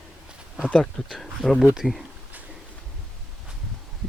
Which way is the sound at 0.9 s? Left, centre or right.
Centre.